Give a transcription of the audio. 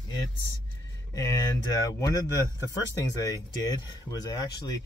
it. And one of the first things I did was I actually